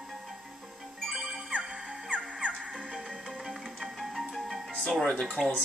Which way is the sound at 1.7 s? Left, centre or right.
Right.